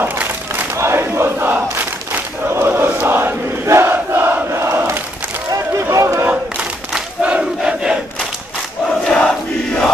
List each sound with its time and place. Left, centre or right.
0.0 s crowd: right
2.5 s chant: right
3.6 s crowd: right
5.8 s run: right
7.2 s crowd: centre
9.0 s crowd: centre